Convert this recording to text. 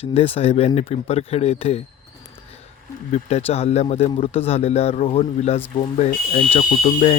शिंदे साहेब यांनी पिंपरखेड येथे बिबट्याच्या हल्ल्यामध्ये मृत झालेल्या रोहन विलास बोंबे यांच्या कुटुंबियांशी.